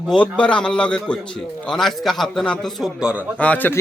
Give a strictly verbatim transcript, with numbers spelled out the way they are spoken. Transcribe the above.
বহুতবার আমার লগে করছি, অন আজকে হাতে নাতে চোর ধরা। আচ্ছা।